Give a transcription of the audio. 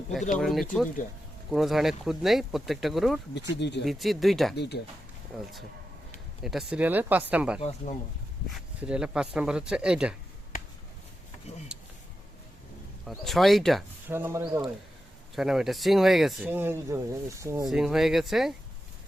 একেবারে নিখুঁত, কোনো ধরনের খুদ নেই, প্রত্যেকটা গরুর বিচি দুইটা। বিচি দুইটা। দুইটা। আচ্ছা, এটা সিরিয়ালের 5 নাম্বার। 5 নম্বর। সিরিয়ালের 5 নাম্বার হচ্ছে এইটা। আর 6 এইটা। 6 নম্বর এটা ভাই। 6 নাম্বার এটা সিং হয়ে গেছে। সিং হয়ে গেছে ভাই, সিং হয়ে। সিং হয়ে গেছে।